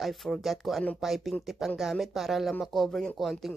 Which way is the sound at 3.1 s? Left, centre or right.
Centre.